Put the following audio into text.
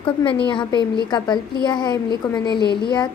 Cup मैंने यहाँ पे इमली का पल्प लिया है, इमली को मैंने ले लिया।